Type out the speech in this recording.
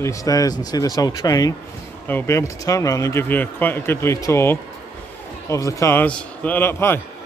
These stairs and see this old train, I will be able to turn around and give you quite a good wee tour of the cars that are up high.